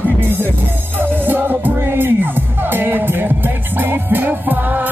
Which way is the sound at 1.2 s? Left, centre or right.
Right.